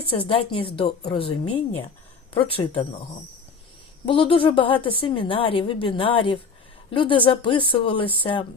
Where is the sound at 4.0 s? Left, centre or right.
Left.